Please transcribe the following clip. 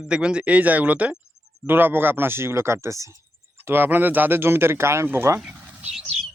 দেখবেন যে এই জায়গাগুলোতে ডোরা পোকা আপনার শীষগুলো কাটতেছে। তো আপনাদের যাদের জমিতে কারেন্ট পোকা।